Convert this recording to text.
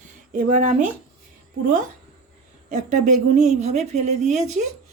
এবার আমি পুরো একটা বেগুনি এইভাবে ফেলে দিয়েছি।